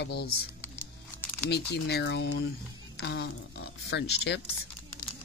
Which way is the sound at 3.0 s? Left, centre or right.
Left.